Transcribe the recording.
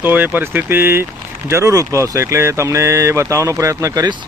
તો એ પરિસ્થિતિ જરૂર ઉદ્ભવશે, એટલે તમને એ બતાવવાનો પ્રયત્ન કરીશ.